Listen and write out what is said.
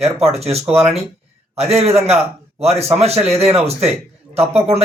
ఏర్పాటు చేసుకోవాలని, అదేవిధంగా వారి సమస్యలు ఏదైనా వస్తే తప్పకుండా.